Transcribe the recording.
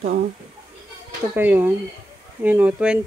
Ito. Ito ba yun? Ayan o, 20.